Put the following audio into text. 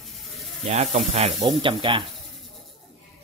Giá công khai là 400k.